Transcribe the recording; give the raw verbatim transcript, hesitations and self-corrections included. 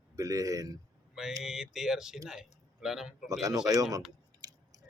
Bilihin. May T R C na eh. Wala nang problema sa Mag ano kayo, inyo. mag